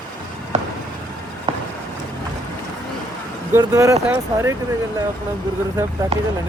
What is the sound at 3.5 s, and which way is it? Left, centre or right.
Speech, centre.